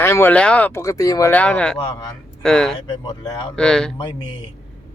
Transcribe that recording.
ายหมดแล้ว ปกติหมดแล้วเนี่ย ว่างั้น เออ หายไปหมดแล้ว เออ ลมไม่มี